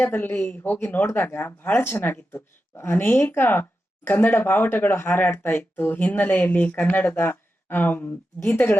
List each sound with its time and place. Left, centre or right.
0.0 s speech: left